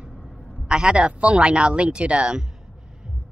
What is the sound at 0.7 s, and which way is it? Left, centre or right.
Speech, centre.